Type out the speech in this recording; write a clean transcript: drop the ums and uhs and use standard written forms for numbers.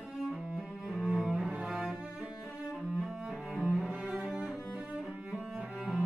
(no speech)